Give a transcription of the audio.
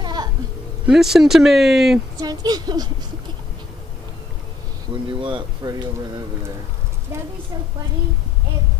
Listen to me. When do you want? Freddie will run over there. That'd be so funny if.